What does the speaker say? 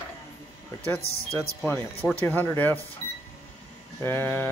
But that's plenty. 1400F. And